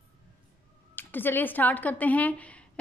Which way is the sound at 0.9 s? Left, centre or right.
Left.